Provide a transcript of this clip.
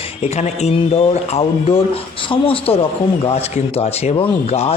এখানে indoor outdoor সমস্ত রকম গাছ কিন্তু আছে এবং গাছ।